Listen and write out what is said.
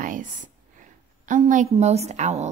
Eyes. Unlike most owls,